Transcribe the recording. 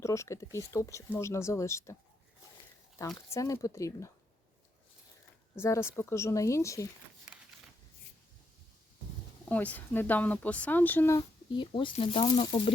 Трошки такий стовпчик можна залишити. Так, це не потрібно. Зараз покажу на іншій. Ось недавно посаджена і ось недавно обрізана.